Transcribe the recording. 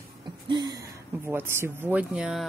Вот, сегодня